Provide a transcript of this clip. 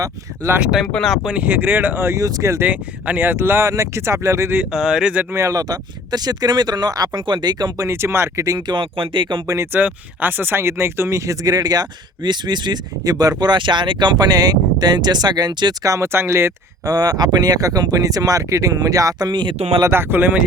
Last time पण आपण हे ग्रेड यूज केलं ते आणि यातला नक्कीच आपल्याला रिझल्ट मिळाला होता. तर शेतकरी मित्रांनो, आपण कोणत्याही कंपनीची मार्केटिंग किंवा कोणत्याही कंपनीचं असं सांगितलं नाही की तुम्ही हेच ग्रेड घ्या 20-20-20. हे भरपूर अशा अनेक कंपन्या आहे, त्यांच्या सगळ्यांचेच कामं चांगले आहेत. आपण एका कंपनीचे मार्केटिंग म्हणजे आता मी हे तुम्हाला दाखवलं आहे म्हणजे.